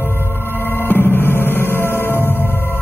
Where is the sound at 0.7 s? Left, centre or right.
Left.